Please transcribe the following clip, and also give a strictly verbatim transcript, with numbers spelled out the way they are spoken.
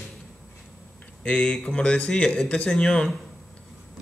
Eh, como le decía, este señor.